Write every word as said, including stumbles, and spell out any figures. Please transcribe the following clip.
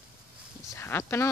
He's hopping